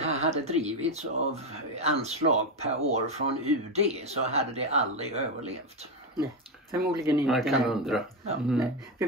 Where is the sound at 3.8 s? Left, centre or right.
Right.